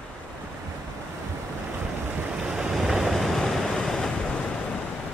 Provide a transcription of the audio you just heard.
(no speech)